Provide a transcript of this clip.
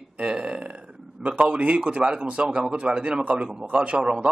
بقوله كتب عليكم الصيام كما كتب على الذين من قبلكم، وقال شهر رمضان.